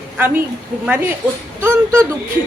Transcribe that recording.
আমি মানে অত্যন্ত দুঃখিত।